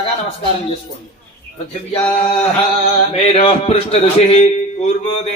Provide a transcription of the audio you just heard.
నమస్కారం చేసుకోండి. పృథివ్యాః మేరోః పృష్ఠ ఋషిః కూర్మో.